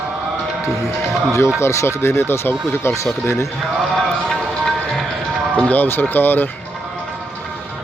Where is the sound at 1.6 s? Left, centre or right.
Left.